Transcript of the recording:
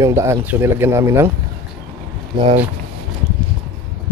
Yung daan. So nilagyan namin ng